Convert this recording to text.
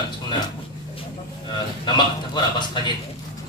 an·chingna nama kattako ra·baskagen.